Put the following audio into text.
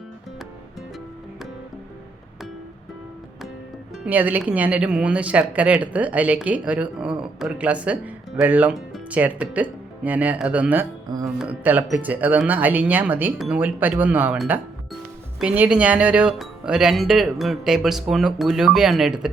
ഇനി അതിലേക്ക് ഞാനൊരു 3 ശർക്കര എടുത്ത് അതിലേക്ക് ഒരു ഗ്ലാസ് വെള്ളം ചേർത്തിട്ട് ഞാൻ അതൊന്ന് തിളപ്പിച്ച് അതൊന്ന് അലിഞ്ഞാൽ മതി, നൂൽപ്പരുവൊന്നും ആവണ്ട. പിന്നീട് ഞാനൊരു 2 ടേബിൾ സ്പൂൺ ഉലുവയാണ്.